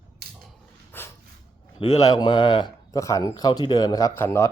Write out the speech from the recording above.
หรืออะไรออกมาก็ขันเข้าที่เดิมนะครับ ขันน็อต